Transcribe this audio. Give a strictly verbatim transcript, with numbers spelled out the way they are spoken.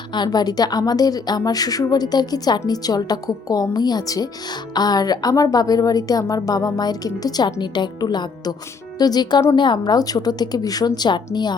আর বাড়িতে আমাদের, আমার শ্বশুরবাড়িতে আর কি চাটনির চলটা খুব কমই আছে। আর আমার বাপের বাড়িতে আমার বাবা মায়ের কিন্তু চাটনিটা একটু লাগতো, তো যে কারণে আমরাও ছোট থেকে ভীষণ চাটনি।